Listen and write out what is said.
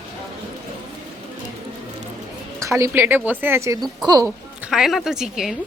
খালি প্লেটে বসে আছে, দুঃখ, খায় না তো চিকেন।